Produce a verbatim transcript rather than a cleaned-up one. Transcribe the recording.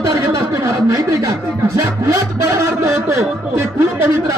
अवतार घेत असतो महाराज, माहितीये का? ज्या कुळात परमार्थ होतो ते कुळ पवित्र.